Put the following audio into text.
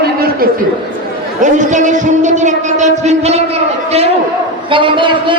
Request করছি, অনুষ্ঠানের সৌন্দর্য রক্ষার্থে শৃঙ্খলার কারণে কেউ কালামে আসলে।